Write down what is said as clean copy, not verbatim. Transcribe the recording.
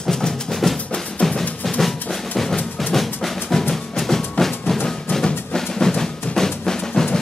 (no speech)